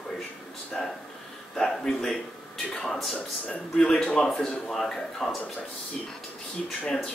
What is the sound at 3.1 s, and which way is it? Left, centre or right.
Speech, left.